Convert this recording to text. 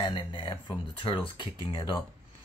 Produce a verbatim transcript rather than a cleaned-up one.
In there from the turtles kicking it up.